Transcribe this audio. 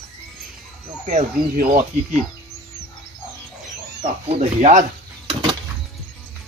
Tem um pezinho de jiló aqui que escapou da geada.